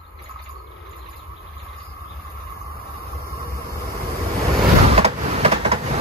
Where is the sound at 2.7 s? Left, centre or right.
Left.